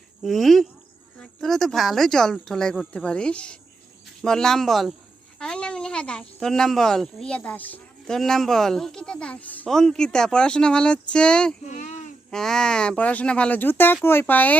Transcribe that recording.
হুম, তোরা তো ভালোই জল ঠোলাই করতে পারিস। বল, নাম বল। আমার নাম নেহা দাস। তোর নাম বল। রিয়া দাস। তোর নাম বল। অঙ্কিতা দাস। অঙ্কিতা, পড়াশোনা ভালো হচ্ছে? হ্যাঁ, পড়াশোনা ভালো। জুতা কই পায়ে?